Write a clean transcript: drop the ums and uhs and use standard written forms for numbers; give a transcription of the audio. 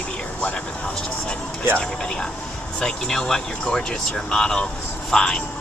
Or whatever the hell she said and pissed everybody off. It's like, you know what, you're gorgeous, you're a model, fine.